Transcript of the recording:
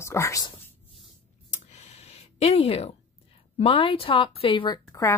Scars. Anywho, my top favorite craft